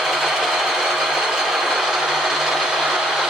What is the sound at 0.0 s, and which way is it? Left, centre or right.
Sewing machine, centre.